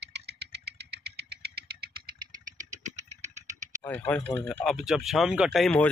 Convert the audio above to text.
हाय हाय हाय, अब जब शाम का टाइम हो।